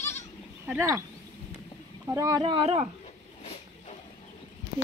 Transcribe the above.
Ara. Ara, ara, ara.